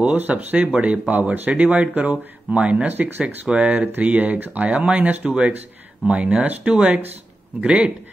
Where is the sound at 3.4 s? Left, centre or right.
Right.